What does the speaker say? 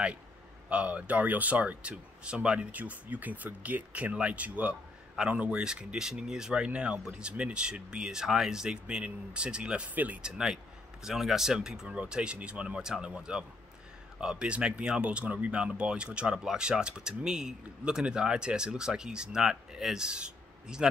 Dario Saric, too. Somebody that you can forget can light you up. I don't know where his conditioning is right now, but his minutes should be as high as they've been since he left Philly tonight, because they only got 7 people in rotation. He's one of the more talented ones of them. Bismack Biyombo is going to rebound the ball. He's going to try to block shots. But to me, looking at the eye test, it looks like he's not as